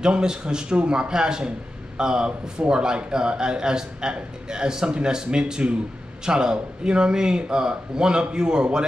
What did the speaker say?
Don't misconstrue my passion for like as something that's meant to try to, you know what I mean, one up you.